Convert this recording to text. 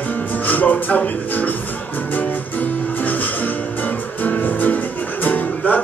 You won't tell me the truth. That